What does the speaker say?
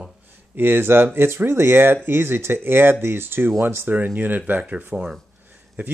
Is it's really easy to add these two once they're in unit vector form. If